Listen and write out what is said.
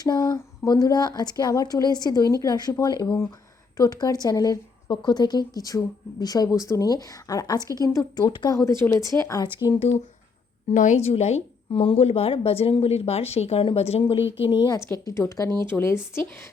না বন্ধুরা, আজকে আবার চলে এসেছি দৈনিক রাশিফল এবং টোটকার চ্যানেলের পক্ষ থেকে কিছু বিষয়বস্তু নিয়ে। আর আজকে কিন্তু টোটকা হতে চলেছে। আজ কিন্তু 9 জুলাই মঙ্গলবার, বজরংবলীর বার, সেই কারণে বজরংবলীকে নিয়ে আজকে একটি টোটকা নিয়ে চলে এসেছি।